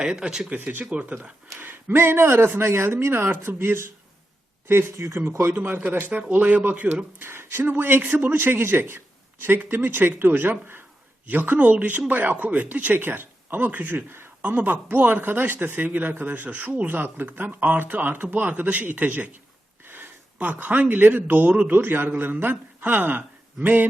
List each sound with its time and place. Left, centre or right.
0.0 s speech: centre
0.5 s speech: right